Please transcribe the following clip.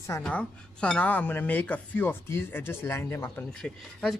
So now I'm going to make a few of these and just line them up on the tray. As you